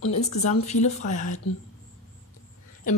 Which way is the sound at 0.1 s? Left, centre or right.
Centre.